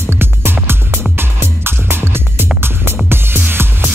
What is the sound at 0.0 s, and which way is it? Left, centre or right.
Music, right.